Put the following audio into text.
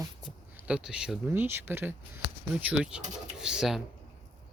Тобто ще одну ніч переночують, все.